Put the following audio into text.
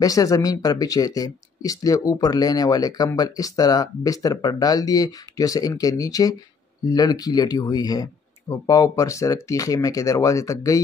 बिस्तर ज़मीन पर बिछे थे, इसलिए ऊपर लेने वाले कंबल इस तरह बिस्तर पर डाल दिए जैसे इनके नीचे लड़की लेटी हुई है। वो पाँव पर सरकती खेमे के दरवाजे तक गई।